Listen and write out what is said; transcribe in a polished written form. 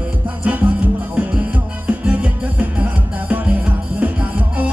ทางช่องพระทูละโอ้เลยน้องได้เย็นก็เป็นแม่ห่างแต่บ่ได้ห่างเพื่อการท้อง